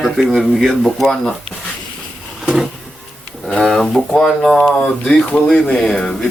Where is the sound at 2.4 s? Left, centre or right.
Centre.